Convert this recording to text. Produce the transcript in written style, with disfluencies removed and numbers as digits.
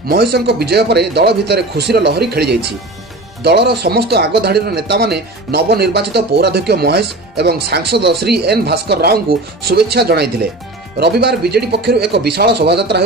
ମହେଶଙ୍କ ବିଜୟ ପରେ ଦଳ ଭିତରେ ଖୁସିର ଲହରୀ ଖେଳିଯାଇଛି। ଦଳର ସମସ୍ତ ଆଗଧାଡ଼ିର ନେତାମାନେ ନବନିର୍ବାଚିତ ପୌରାଧ୍ୟକ୍ଷ ମହେଶ ଏବଂ ସାଂସଦ ଶ୍ରୀ ଏନ୍ ଭାସ୍କର ରାଓଙ୍କୁ ଶୁଭେଚ୍ଛା ଜଣାଇଥିଲେ। ରବିବାର ବିଜେଡି ପକ୍ଷରୁ ଏକ ବିଶାଳ ଶୋଭାଯାତ୍ରା।